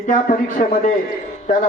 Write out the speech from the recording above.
त्या परीक्षेमध्ये त्याला.